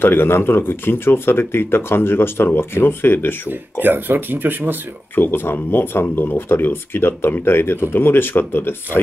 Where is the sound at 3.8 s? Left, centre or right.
Right.